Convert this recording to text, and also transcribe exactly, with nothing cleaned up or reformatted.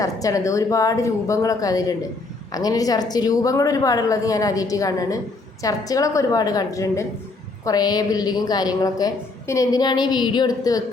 ചർച്ചാണിത്. ഒരുപാട് രൂപങ്ങളൊക്കെ അതിലുണ്ട്. അങ്ങനെ ഒരു ചർച്ച് രൂപങ്ങൾ ഒരുപാടുള്ളത് ഞാൻ ആദ്യമായിട്ട് കാണുകയാണ്. ചർച്ചുകളൊക്കെ ഒരുപാട് കണ്ടിട്ടുണ്ട്, കുറേ ബിൽഡിങ്ങും കാര്യങ്ങളൊക്കെ. പിന്നെ എന്തിനാണ് ഈ വീഡിയോ എടുത്ത് വെക്കുന്നത്?